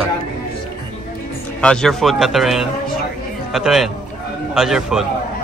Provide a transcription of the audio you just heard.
How's your food, Catherine? Catherine, how's your food?